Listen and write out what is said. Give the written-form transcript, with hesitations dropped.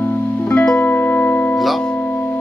لا.